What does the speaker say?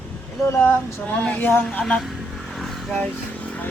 Hello lang. So mao na iyang anak, guys.